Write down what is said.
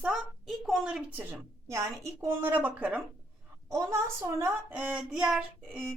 İlk onları bitiririm. Yani ilk onlara bakarım. Ondan sonra diğer